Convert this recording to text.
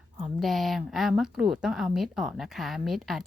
หอมแดงมะกรูดต้องเอาเม็ดออกนะคะ เม็ดอาจ